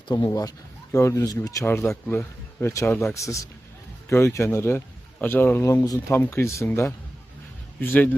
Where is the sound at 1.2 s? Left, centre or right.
Left.